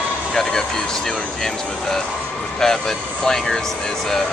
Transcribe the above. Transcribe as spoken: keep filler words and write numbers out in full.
Got to go a few Steelers games with uh, with Pat, but playing here is, is uh,